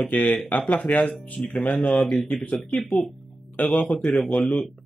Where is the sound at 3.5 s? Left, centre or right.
Left.